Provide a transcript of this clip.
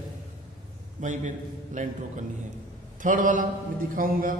वहीं पे line draw करनी है। थर्ड वाला मैं दिखाऊंगा।